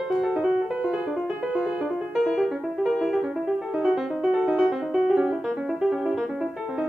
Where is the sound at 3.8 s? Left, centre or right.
Centre.